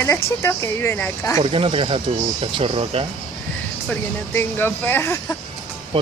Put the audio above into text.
Los chitos que viven acá. ¿Por qué no traes a tu cachorro acá? Porque no tengo perro.